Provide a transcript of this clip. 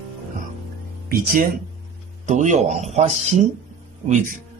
啊，笔尖都要往花心位置。